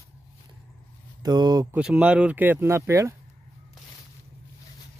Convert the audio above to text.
तो कुछ मर उर के इतना पेड़।